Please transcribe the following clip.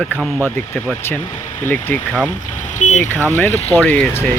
খাম্বা দেখতে পাচ্ছেন, ইলেকট্রিক খাম। এই খামের পরে এসে।